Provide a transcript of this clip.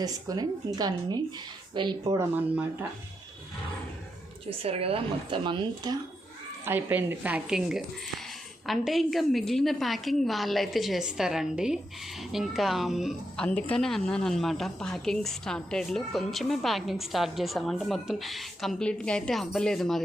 చేసుకుని ఇంకా అన్నీ వెళ్ళిపోవడం అన్నమాట. చూసారు కదా, మొత్తం అంతా అయిపోయింది ప్యాకింగ్. అంటే ఇంకా మిగిలిన ప్యాకింగ్ వాళ్ళైతే చేస్తారండి. ఇంకా అందుకనే అన్నాను అనమాట, ప్యాకింగ్ స్టార్టెడ్లో కొంచెమే ప్యాకింగ్ స్టార్ట్ చేసామంటే మొత్తం కంప్లీట్గా అయితే అవ్వలేదు మాది.